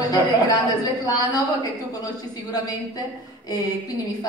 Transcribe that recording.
Del grande Svetlanov, che tu conosci sicuramente, e quindi mi fa